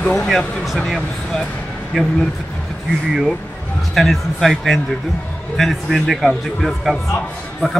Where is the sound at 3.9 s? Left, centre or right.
Centre.